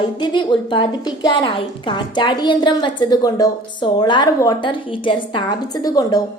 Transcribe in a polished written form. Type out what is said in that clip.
വൈദ്യുതി ഉൽപ്പാദിപ്പിക്കാനായി കാറ്റാടിയന്ത്രം വച്ചതുകൊണ്ടോ solar water heater സ്ഥാപിച്ചതുകൊണ്ടോ.